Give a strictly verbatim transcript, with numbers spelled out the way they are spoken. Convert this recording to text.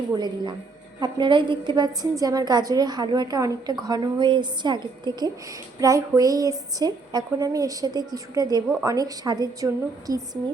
বলে দিলাম। আপনারাই দেখতে পাচ্ছেন যে আমার গাজরের হালুয়াটা অনেকটা ঘন হয়ে এসছে, আগের থেকে প্রায় হয়েই এসছে। এখন আমি এর সাথে কিছুটা দেব অনেক স্বাদের জন্য কিশমিশ।